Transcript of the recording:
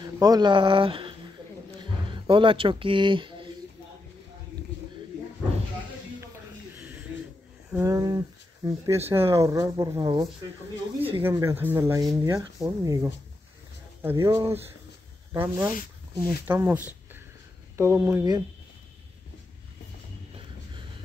Hola. Hola, Chucky. Empiecen a ahorrar, por favor. Sigan viajando a la India conmigo. Adiós. Ram Ram, ¿cómo estamos? Todo muy bien.